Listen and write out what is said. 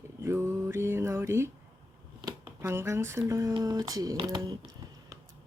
Urinary 방광 슬러지는.